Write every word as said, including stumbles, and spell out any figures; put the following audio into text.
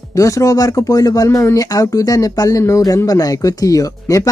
दोस्रो ओभरको पहिलो बलमा उनी आउट हुँदा नेपालले नौ रन बनाएको थियो। नेपाल।